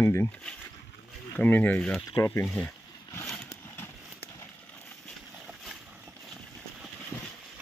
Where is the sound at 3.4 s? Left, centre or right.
Left.